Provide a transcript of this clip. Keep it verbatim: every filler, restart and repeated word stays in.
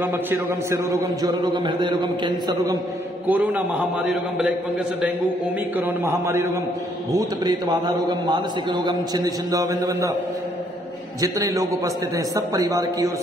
अक्षी रोगम, सिरो रोगम, ज्वर रोगम, हृदय रोगम, cancer रोगम, corona महामारी रोगम, black fungus, dengue, Omicron महामारी रोगम, भूत प्रेत बाधा रोगम, मानसिक रोगम, छिंद छिंद बिंद बिंद। जितने लोग उपस्थित हैं सब परिवार की ओर।